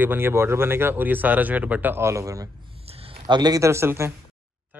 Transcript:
तकरीबन ये बॉर्डर बनेगा और ये सारा जो है दुपट्टा ऑल ओवर में। अगले की तरफ चलते हैं।